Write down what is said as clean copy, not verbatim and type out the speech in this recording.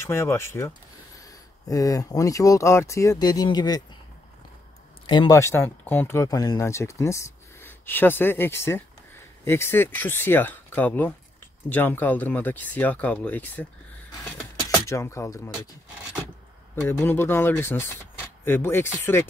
Başlıyor. 12 volt artıyı dediğim gibi en baştan kontrol panelinden çektiniz. Şase eksi. Eksi şu siyah kablo. Cam kaldırmadaki siyah kablo eksi. Şu cam kaldırmadaki. Bunu buradan alabilirsiniz. Bu eksi sürekli.